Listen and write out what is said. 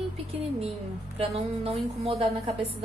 Pequenininho, pra não incomodar na cabeça.